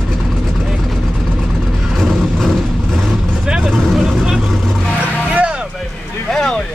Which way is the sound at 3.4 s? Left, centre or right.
Centre.